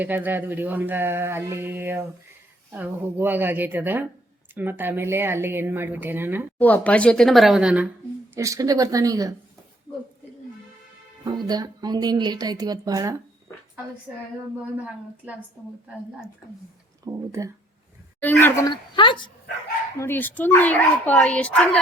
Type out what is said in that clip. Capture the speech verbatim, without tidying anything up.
ಬೇಕಾದ್ರೆ ಅದು ವಿಡಿಯೋ ಹಂಗೆ ಅಲ್ಲಿ ಆ, ಹೋಗುವಾಗ ಆಗೈತದ. ಮತ್ತು ಆಮೇಲೆ ಅಲ್ಲಿ ಏನು ಮಾಡಿಬಿಟ್ಟೆ ನಾನು. ಓ, ಅಪ್ಪಾಜಿ ಜೊತೆನೇ ಬರವದಾನ. ಎಷ್ಟು ಗಂಟೆಗೆ ಬರ್ತಾನೆ ಈಗ? ಹೌದಾ? ಅವಂದೇನು ಲೇಟ್ ಆಯ್ತು ಇವತ್ತು ಭಾಳ. ಹೌದಾ? ಏನು ಮಾಡ್ಕೊಂಬ ಹಾಚ್ ನೋಡಿ, ಎಷ್ಟೊಂದು ನಾಯಿಗಳಪ್ಪ, ಎಷ್ಟೊಂದು.